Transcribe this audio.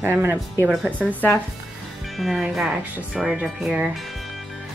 I'm gonna be able to put some stuff. And then I got extra storage up here.